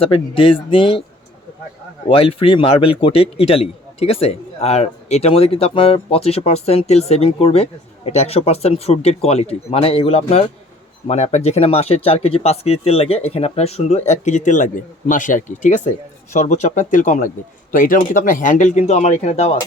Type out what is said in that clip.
তারপরে Disney oil free marble coating Italy, ঠিক আছে। আর এটার মধ্যে কিন্তু আপনার 85% তেল সেভিং করবে। এটা 100% fruit grade quality, মানে এগুলো আপনার যেখানে মাসে 4 কেজি 5 কেজি তেল লাগে, এখানে আপনার সুন্দর 1 কেজি তেল লাগবে মাসে আর কি, ঠিক আছে। সর্বোচ্চ আপনার তেল কম লাগবে। তো এটার কিন্তু আপনার হ্যান্ডেল কিন্তু আমার এখানে দেওয়া আছে।